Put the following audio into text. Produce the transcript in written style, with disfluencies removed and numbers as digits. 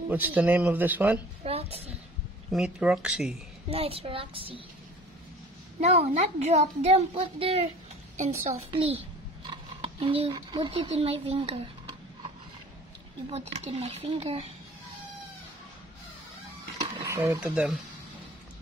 What's the name of this one? Roxy. Meet Roxy. No, it's Roxy. No, not drop them. Put there and softly. And you put it in my finger. You put it in my finger. Show it to them.